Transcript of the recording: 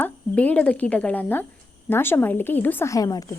ಬೇಡದ ಕೀಟಗಳನ್ನು ನಾಶ ಮಾಡಲಿಕ್ಕೆ ಇದು ಸಹಾಯ ಮಾಡ್ತದೆ.